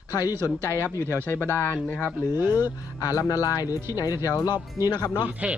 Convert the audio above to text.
ใครที่สนใจครับอยู่แถวชัยบาดาลนะครับ หรือลำนาลายหรือที่ไหนแถวๆรอบนี้นะครับเนาะ สีเทพ